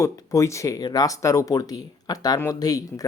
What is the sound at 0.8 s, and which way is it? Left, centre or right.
Speech, left.